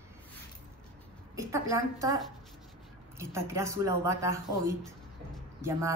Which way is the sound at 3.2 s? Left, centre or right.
Centre.